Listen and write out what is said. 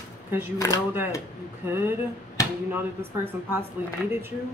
Because you know that you could, and you know that this person possibly needed you.